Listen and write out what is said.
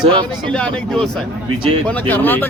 मागणी गेले अनेक दिवस आहे. विजय देवणे. पण कर्नाटक.